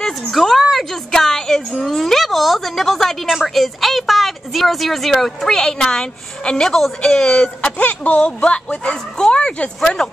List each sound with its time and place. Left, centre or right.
0.3 s a sound: centre
1.1 s music: centre
1.9 s a woman's voice: centre